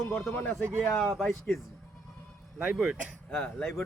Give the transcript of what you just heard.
বর্তমানে আছে গিয়া 22 KG live weight. হ্যাঁ, লাইভ।